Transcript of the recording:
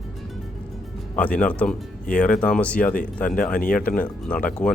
അതിനർത്ഥം ഏറെ താമസിയാതെ തന്റെ അനിയേട്ടന് നടക്കുവാൻ.